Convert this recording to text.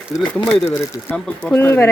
ಇದರಲ್ಲಿ ತುಂಬ ಇದೆ variety, sample. Full.